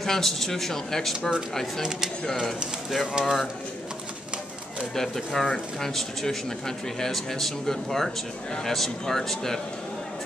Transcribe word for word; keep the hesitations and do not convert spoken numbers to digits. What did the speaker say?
Constitutional expert, I think uh, there are uh, that the current constitution the country has has some good parts. It, it has some parts that